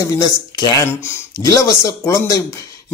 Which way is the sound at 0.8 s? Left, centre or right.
Left.